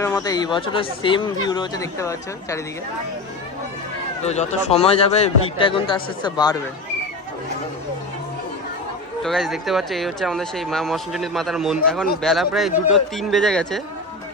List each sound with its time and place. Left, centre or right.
0.0 s speech: centre
4.2 s a man's voice: left
9.2 s speech: centre